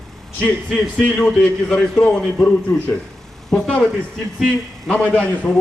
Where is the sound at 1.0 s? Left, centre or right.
Centre.